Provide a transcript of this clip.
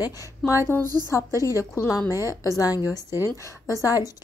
Maydanozu saplarıyla kullanmaya özen gösterin. Özellikle